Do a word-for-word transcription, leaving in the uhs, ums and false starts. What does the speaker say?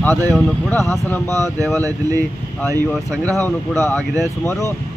ಆದಾಯವನ್ನು ಕೂಡ ಹಾಸನಾಂಬ ದೇವಾಲಯದಲ್ಲಿ ಈ ಸಂಗ್ರಹವನ್ನು ಕೂಡ ಆಗಿದೆ. ಸುಮಾರು.